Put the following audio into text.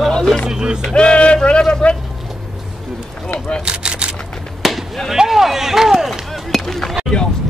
Hey, Brett, Brett, Brett. Come on, Brett.